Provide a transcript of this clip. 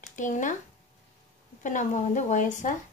விட்டுட்டிங்கன்னா இப்போ நம்ம வந்து ஒயர்ஸை.